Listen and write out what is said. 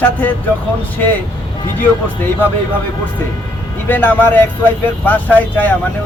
সাথে যখন সে ভিডিও করছে, এইভাবে এইভাবে করছে, ইভেন আমার এক্স ওয়াইফের বাসায় যায়, মানে।